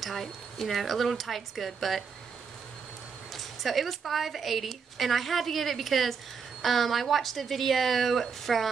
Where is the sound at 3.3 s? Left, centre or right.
Centre.